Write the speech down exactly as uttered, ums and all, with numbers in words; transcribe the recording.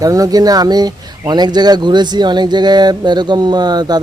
কেন কি না আমি অনেক জায়গায় ঘুরেছি, অনেক জায়গায় এরকম তাদের।